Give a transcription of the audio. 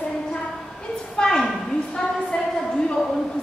Center, it's fine. You start a center, do your own.